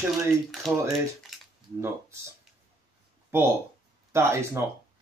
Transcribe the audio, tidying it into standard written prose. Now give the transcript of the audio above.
Chili coated nuts. But that is not.